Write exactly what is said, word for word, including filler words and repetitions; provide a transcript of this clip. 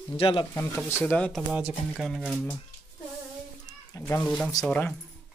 Jalap kan tabu sudah tabaja kan kan gamlam. Gan ludam sora.